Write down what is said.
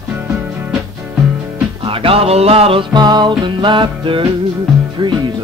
I got a lot of smiles and laughter, trees.